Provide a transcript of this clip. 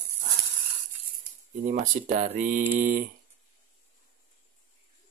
Ini masih dari.